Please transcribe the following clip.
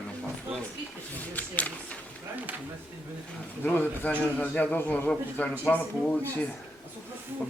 Друге питання: надання дозволу на розробку детального плану по вулиці.